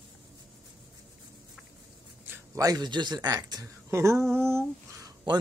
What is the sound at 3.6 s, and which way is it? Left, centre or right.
Speech, right.